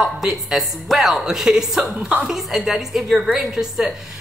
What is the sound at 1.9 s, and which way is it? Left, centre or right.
Speech, centre.